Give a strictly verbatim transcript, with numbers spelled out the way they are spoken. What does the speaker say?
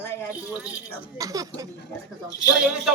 యాడికి పోతుంది?